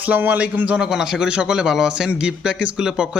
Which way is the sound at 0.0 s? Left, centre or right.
Right.